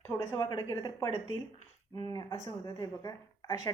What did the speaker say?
थोडंसं वाकडं केलं तर पडतील असं होतं ते बघा. अशा.